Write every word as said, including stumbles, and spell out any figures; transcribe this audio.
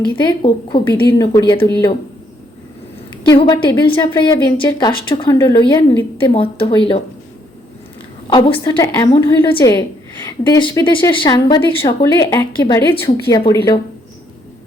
সঙ্গীতে কক্ষ বিদীর্ণ করিয়া তুলিল। কেহ বা টেবিল চাপড়াইয়া বেঞ্চের কাষ্ঠখণ্ড লইয়া নৃত্যে মত্ত হইল। অবস্থাটা এমন হইল যে দেশ বিদেশের সাংবাদিক সকলে একেবারে ঝুঁকিয়া পড়িল।